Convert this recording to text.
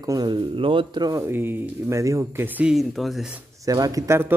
Con el otro y me dijo que sí, entonces se va a quitar todo.